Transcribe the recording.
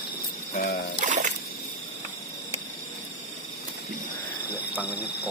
Nah. Panggilnya.